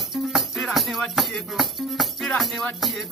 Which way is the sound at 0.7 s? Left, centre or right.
Centre.